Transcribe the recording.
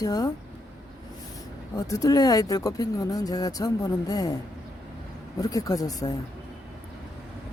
두들레 아이들 꽃핀 거는 제가 처음 보는데 이렇게 커졌어요.